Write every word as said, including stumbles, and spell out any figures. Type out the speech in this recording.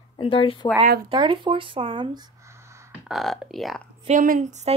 And thirty-four. I have thirty-four slimes. Uh, yeah. Filming station.